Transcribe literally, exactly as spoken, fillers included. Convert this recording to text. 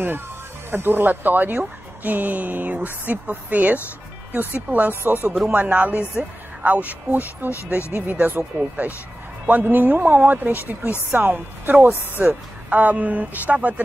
Do relatório que o C I P fez, que o C I P lançou sobre uma análise aos custos das dívidas ocultas. Quando nenhuma outra instituição trouxe, um, estava